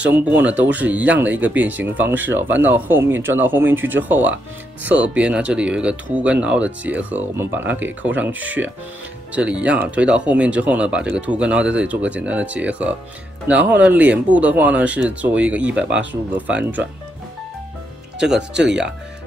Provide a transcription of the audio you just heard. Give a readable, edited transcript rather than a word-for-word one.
声波呢都是一样的一个变形方式哦。翻到后面，转到后面去之后啊，侧边呢这里有一个凸跟凹的结合，我们把它给扣上去。这里一样啊，推到后面之后呢，把这个凸跟凹在这里做个简单的结合。然后呢，脸部的话呢是做一个180度的翻转。这里啊。